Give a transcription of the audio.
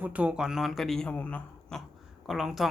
พุทโธก่อนนอนก็ดีครับผมเนาะก็ลองท่อง